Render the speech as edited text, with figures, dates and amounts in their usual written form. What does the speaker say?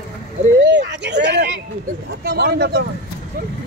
अरे।